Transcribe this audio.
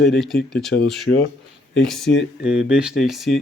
Elektrikle çalışıyor. Eksi 5 ile eksi